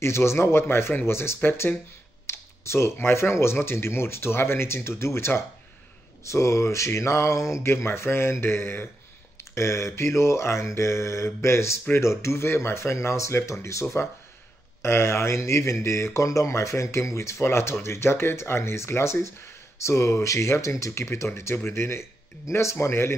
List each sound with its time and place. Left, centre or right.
0.0 s speech: left
2.2 s speech: left
6.2 s speech: left
9.6 s mantra: left
11.9 s speech: left